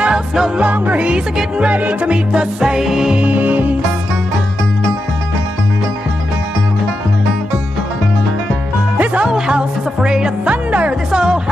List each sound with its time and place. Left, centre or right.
0.0 s music: centre
0.6 s music: right
2.3 s music: centre
3.2 s music: right
8.9 s music: right
9.2 s music: centre
11.1 s music: centre